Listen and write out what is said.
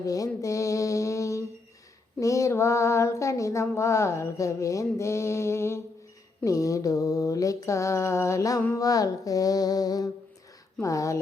வேந்தே, நீர் வாழ்க நிதம் வாழ்க வேந்தே, நீடூழி காலம் வாழ்க.